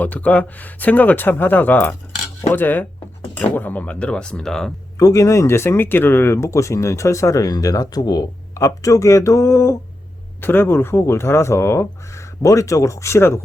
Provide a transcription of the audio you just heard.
어떨까 생각을 참 하다가 어제 요걸 한번 만들어 봤습니다. 여기는 이제 생미끼를 묶을 수 있는 철사를 이제 놔두고 앞쪽에도 treble hook을 달아서 머리 쪽을 혹시라도.